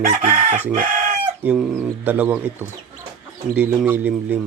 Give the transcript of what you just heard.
Native kasi nga yung dalawang ito hindi lumilimlim.